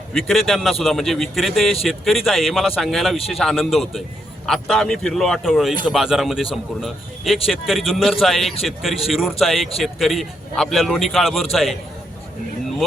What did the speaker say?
विक्रेत्यांना सुद्धा, म्हणजे विक्रेते हे शेतकरीच आहे हे मला सांगायला विशेष आनंद होतोय. आत्ता आम्ही फिरलो आठवड इथं बाजारामध्ये संपूर्ण, एक शेतकरी जुन्नरचा आहे, एक शेतकरी शिरूरचा आहे, एक शेतकरी आपल्या लोणी काळभोरचा आहे.